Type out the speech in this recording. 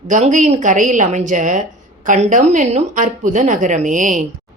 கங்கையின் கரையில் அமைஞ்ச கண்டம் என்னும் அற்புத நகரமே.